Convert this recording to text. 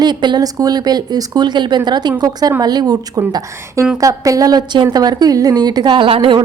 పిల్లలు స్కూల్కి వెళ్ళిపోయిన తర్వాత ఇంకొకసారి మళ్ళీ ఊడ్చుకుంటా. ఇంకా పిల్లలు వచ్చేంత వరకు ఇల్లు నీట్గా అలానే.